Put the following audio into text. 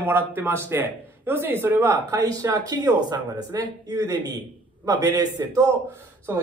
もらってまして、要するにそれは会社、企業さんがですね、ユーデミー、ベネッセと、その